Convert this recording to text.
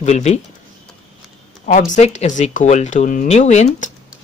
will be object is equal to new int.